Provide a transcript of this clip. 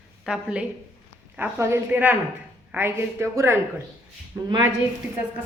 तापले. आपा गेले ते रानात, आई गेले ते गुरांकड. मग माझी एकटीचाच.